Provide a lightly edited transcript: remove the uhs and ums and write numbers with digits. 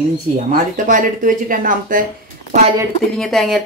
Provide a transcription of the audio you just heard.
ചെയ്യാം. ആദ്യത്തെ പാലെടുത്ത് വെച്ചിട്ട് രണ്ടാമത്തെ പാലെടുത്തില്ലെങ്കിൽ തേങ്ങ.